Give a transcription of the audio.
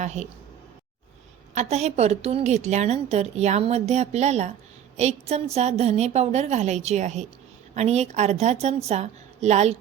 आहे. आता हे परतून घेतल्यानंतर यामध्ये आपल्याला 1 चमचा धने पावडर घालायची आहे आणि एक अर्धा चमचा लाल.